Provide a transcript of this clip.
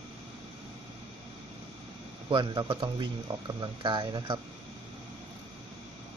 อ้วนแล้วก็ต้องวิ่งออกกำลังกายนะครับ